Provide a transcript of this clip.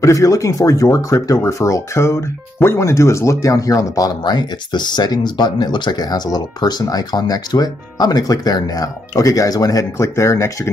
But if you're looking for your crypto referral code, what you want to do is look down here on the bottom right. It's the settings button. It looks like it has a little person icon next to it. I'm going to click there now. Okay, guys, I went ahead and clicked there. Next, you're going